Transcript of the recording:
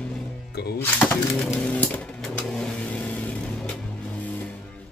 Goes to.